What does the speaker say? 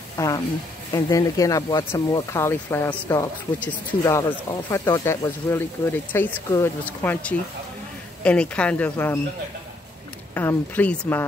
And then again, I bought some more cauliflower stalks, which is $2 off. I thought that was really good. It tastes good, it was crunchy, and it kind of pleased my